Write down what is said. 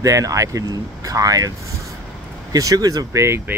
Then I can kind of, because sugar is a big, big